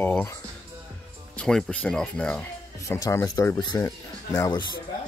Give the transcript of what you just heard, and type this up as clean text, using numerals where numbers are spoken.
All 20% off now. Sometimes it's 30%. Now it's